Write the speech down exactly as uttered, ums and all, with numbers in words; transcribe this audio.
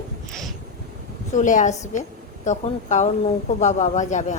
চলে আসবে, তখন কারোর নৌকো বা বাবা যাবে।